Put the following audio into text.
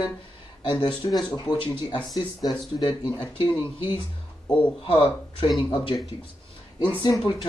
And the student's opportunity assists the student in attaining his or her training objectives. In simple terms,